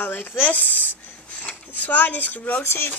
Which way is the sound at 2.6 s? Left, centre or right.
Left.